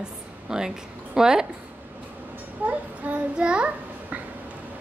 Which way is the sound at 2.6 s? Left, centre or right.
Right.